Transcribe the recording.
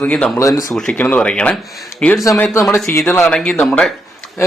നമ്മൾ തന്നെ സൂക്ഷിക്കണം എന്ന് പറയുകയാണ്. ഈ ഒരു സമയത്ത് നമ്മുടെ ശീതളാണെങ്കിൽ നമ്മുടെ